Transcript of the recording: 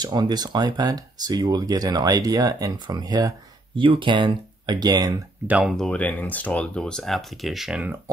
On this iPad, so you will get an idea, and from here you can again download and install those applications.